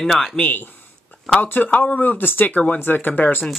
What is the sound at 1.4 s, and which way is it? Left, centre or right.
Speech, left.